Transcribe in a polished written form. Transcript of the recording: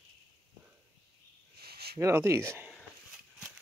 Look at all these.